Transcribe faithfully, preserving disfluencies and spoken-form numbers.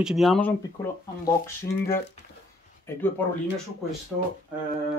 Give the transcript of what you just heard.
Amici di Amazon, piccolo unboxing e due paroline su questo eh,